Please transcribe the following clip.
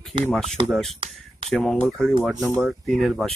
মাস্য দাস, সে মঙ্গলখালী ward number 3-এর বাসিন্দা।